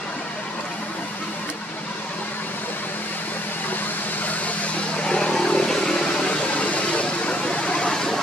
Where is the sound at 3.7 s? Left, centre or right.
Left.